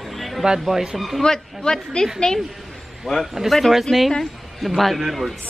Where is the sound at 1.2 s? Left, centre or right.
Centre.